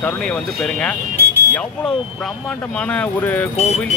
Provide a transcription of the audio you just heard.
கருணையை வந்து பெறுங்க. எவ்வளோ பிரம்மாண்டமான ஒரு கோவில்.